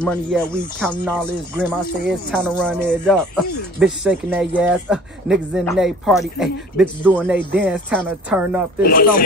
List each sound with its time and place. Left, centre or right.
0.0 s speech: centre
8.8 s speech: left